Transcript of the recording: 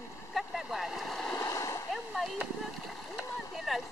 Cataguases. É uma isla, uma das